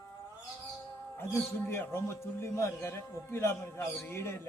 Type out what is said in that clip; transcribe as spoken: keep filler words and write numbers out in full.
அது துல்லியம், ரொம்ப துல்லியமாக இருக்கார். ஒப்பில்லாமல் இருக்கார். அவர் ஈடே இல்லை.